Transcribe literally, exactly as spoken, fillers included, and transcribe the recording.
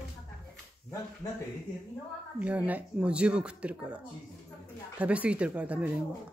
な、なんか入れてやる。いらない。もう十分食ってるから。食べ過ぎてるからダメ、レンは。